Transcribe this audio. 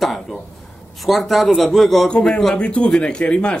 Squartato da due corpi. Come un'abitudine che è rimasta.